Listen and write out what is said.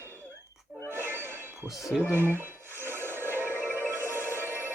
Посидимо.